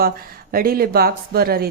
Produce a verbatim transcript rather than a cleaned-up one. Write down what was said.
ಅಡಿಲಿ ಬಾಕ್ಸ್ ಬರೋ ರೀತಿ.